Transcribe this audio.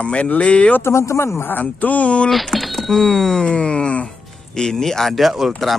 Leo teman-teman, mantul. Ini ada Ultraman.